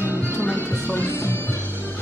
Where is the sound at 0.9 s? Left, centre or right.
Left.